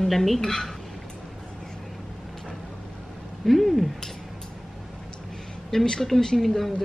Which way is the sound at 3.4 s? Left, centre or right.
Centre.